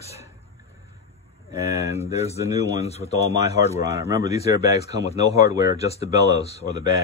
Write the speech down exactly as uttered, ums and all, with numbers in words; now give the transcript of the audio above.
And there's the new ones with all my hardware on it. Remember, these airbags come with no hardware, just the bellows or the bag.